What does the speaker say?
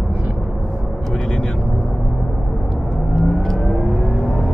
Über die Linien.